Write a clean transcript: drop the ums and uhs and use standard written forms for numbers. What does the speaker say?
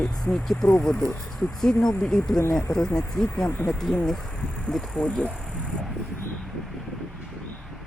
Сміттєпроводу суцільно обліплене різноцвіттям нетлінних відходів.